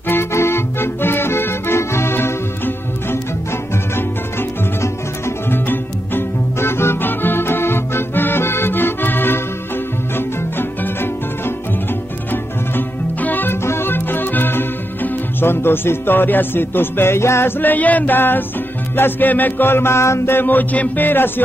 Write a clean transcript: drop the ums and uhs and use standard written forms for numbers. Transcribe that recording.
Son tus historias y tus bellas leyendas las que me colman de mucha inspiración.